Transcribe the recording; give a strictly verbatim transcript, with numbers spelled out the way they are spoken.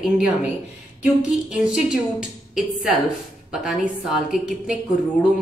India में, क्योंकि institute itself पता नहीं साल के कितने करोड़ों।